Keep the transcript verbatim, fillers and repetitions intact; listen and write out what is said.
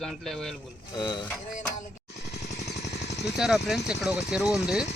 గంటలు అవైలబుల్. చూసారా ఫ్రెండ్స్, ఇక్కడ ఒక చెరువు ఉంది.